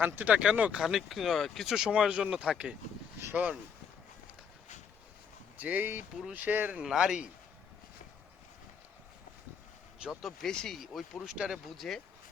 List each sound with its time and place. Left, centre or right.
0.0 s speech: right
0.8 s speech: centre
1.9 s speech: centre
5.5 s speech: right
6.8 s speech: centre
10.2 s speech: centre
10.5 s speech: centre
10.8 s speech: centre
11.8 s speech: centre